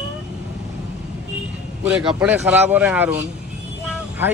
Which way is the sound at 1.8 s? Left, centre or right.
Centre.